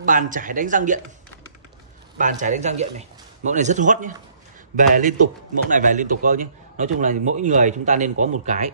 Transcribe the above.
Bàn chải đánh răng điện. Bàn chải đánh răng điện này, mẫu này rất hot nhé. Về liên tục, mẫu này về liên tục coi nhé. Nói chung là mỗi người chúng ta nên có một cái.